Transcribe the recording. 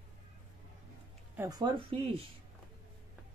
F for fish.